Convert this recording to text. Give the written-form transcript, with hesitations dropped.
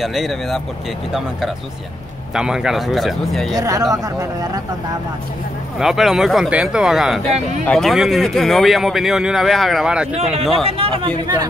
Alegre, ¿verdad? Porque aquí estamos en Cara Sucia. Estamos en Cara Sucia. Qué raro, va, Carmelo, ya rato andábamos aquí. No, pero muy contento, acá. Aquí no habíamos venido ni una vez a grabar aquí. No, aquí.